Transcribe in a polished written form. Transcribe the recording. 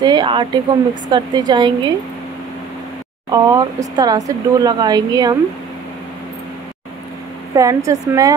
से आटे को मिक्स करते जाएंगे और इस तरह से डो लगाएंगे हम। फ्रेंड्स, इसमें